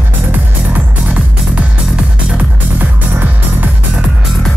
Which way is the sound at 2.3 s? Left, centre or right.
Right.